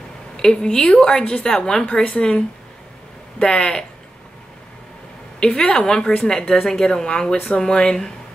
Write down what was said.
If you are just that one person that, if you're that one person that doesn't get along with someone,